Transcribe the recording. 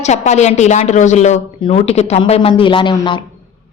చెప్పాలి అంటే ఇలాంటి రోజుల్లో 100కి 90 మంది ఇలానే ఉన్నారు.